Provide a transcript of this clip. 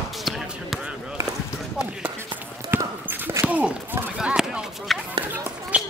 I got turned around, bro. Oh my god, I almost broke.